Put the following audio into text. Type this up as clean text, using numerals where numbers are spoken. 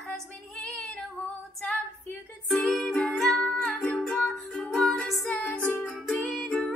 Has been here the whole time. If you could see that I'm the one who understands you, been.